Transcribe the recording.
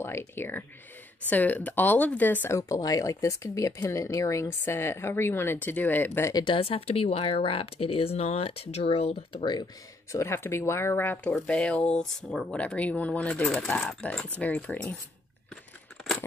Here. So all of this opalite, like this could be a pendant earring set, however you wanted to do it, but it does have to be wire wrapped. It is not drilled through. So it would have to be wire wrapped or bailed or whatever you want to do with that, but it's very pretty.